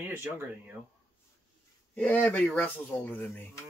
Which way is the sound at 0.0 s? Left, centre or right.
Right.